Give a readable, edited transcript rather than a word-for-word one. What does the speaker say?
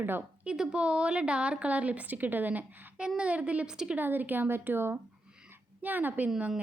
ഉണ്ടാവും ഇതുപോലെ dark colour lipstick ഇട്ടതിന് എന്ന് കരുതി ലിപ്സ്റ്റിക് ഇടാതിരിക്കാൻ പറ്റുമോ? ഞാനപ്പോൾ ഇന്നങ്ങനെ.